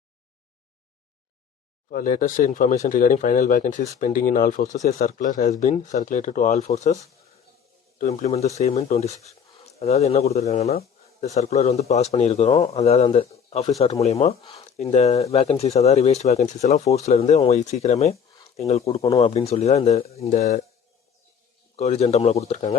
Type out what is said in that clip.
For latest information regarding final vacancies pending in all forces, a circular has been circulated to all forces to implement the same in 26. அதாவது என்ன கொடுத்துருக்காங்கன்னா, இந்த circular வந்து pass பண்ணியிருக்கிறோம். அதாவது அந்த office order மூலயமா இந்த வேகன்சிஸ், அதாவது ரிவைஸ்ட் வேகன்சிஸ் எல்லாம் ஃபோர்ஸ்லேருந்து அவங்க சீக்கிரமே எங்களுக்கு கொடுக்கணும் அப்படின்னு சொல்லி தான் இந்த கொரிஜெண்டமில் கொடுத்துருக்காங்க.